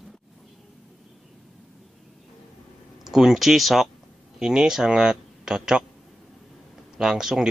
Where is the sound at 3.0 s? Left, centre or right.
Centre.